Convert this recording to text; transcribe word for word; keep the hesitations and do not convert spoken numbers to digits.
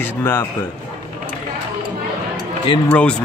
De nata. In rosemary.